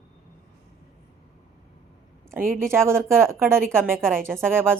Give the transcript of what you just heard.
आणि इडलीच्या अगोदर कडा रिकाम्या करायच्या सगळ्या बाजू.